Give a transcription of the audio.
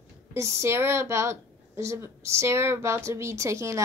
Is Sarah about to be taken